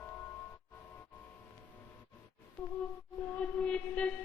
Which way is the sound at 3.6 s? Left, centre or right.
Centre.